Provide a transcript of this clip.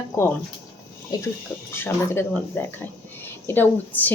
কম। একটু সামনে থেকে তোমাদের দেখায়, এটা উচ্ছে।